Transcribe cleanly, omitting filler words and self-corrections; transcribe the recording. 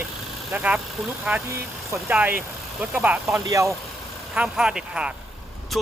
นะครับ คุณลูกค้าที่สนใจรถกระบะตอนเดียว ห้ามพลาดเด็ดขาด